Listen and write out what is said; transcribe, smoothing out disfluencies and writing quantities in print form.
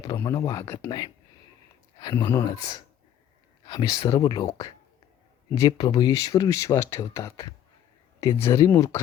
प्रमाणे वागत नाही. आणि म्हणूनच आम्ही सर्व लोक जे प्रभू ईश्वर विश्वास ठेवतात, ते जरी मूर्ख.